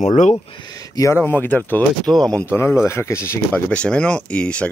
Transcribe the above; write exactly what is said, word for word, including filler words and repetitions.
Luego. Y ahora vamos a quitar todo esto, amontonarlo, dejar que se seque para que pese menos y sacar.